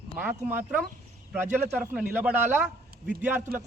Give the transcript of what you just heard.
మాకు మాత్రం ప్రజల తరఫున నిలబడాలా, విద్యార్థుల.